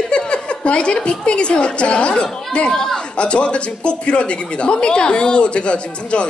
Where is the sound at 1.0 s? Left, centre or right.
Left.